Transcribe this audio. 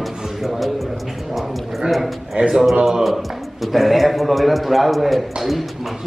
Eso, bro. Tu teléfono bien natural, güey.